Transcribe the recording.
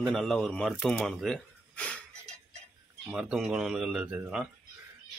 வந்து நல்ல ஒரு மருத்துவமானது, மருத்துவ குணங்கள் இதுதான்.